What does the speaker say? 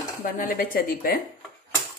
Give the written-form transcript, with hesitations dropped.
ಬರ್ನಲೆ ಬೆಚ್ಚ ದೀಪೆ.